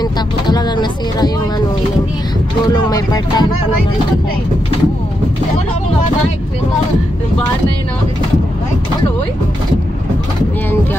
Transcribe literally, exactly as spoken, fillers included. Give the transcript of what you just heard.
Ako talagang nasira yung ano, yung gulong, may part-time pa naman ako. Wala ko bike pero Yung banay na. Ano, oy? Ayan guys.